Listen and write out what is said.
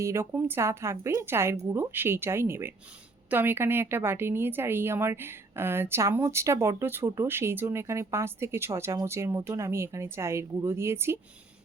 এরকম চা থাকবে, চায়ের গুঁড়ো, সেই চাই নেবেন। তো আমি এখানে একটা বাটি নিয়েছি, আর এই আমার চামচটা বড্ড ছোট, সেই জন্য এখানে 5 থেকে 6 চামচের মতন আমি এখানে চায়ের গুঁড়ো দিয়েছি।